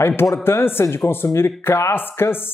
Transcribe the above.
A importância de consumir cascas.